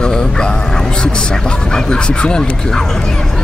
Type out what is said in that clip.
On sait que c'est un parcours un peu exceptionnel, donc.